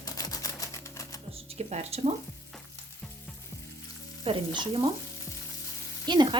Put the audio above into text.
Трошечки перчимо, перемішуємо і нехай.